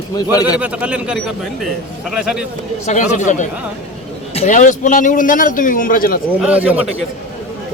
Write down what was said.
गोरगरिबाचं कल्याणकारी करतोय ना ते सगळ्यासाठी. सगळ्यांसाठी करतोय. तर यावेळेस पुन्हा निवडून देणार तुम्ही ओमराजेलाच? 100%.